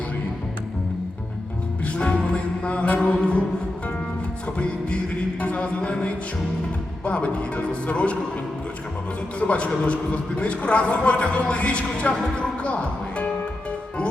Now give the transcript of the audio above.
Пішли вони на город, схопив дід ріпку за зелений чуб, баба діда за сорочку, Дочка баба за собачка дочку за спідничку, разом потягнули гічку, тягнуть руками.